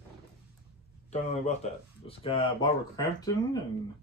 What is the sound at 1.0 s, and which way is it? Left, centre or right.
Speech, centre.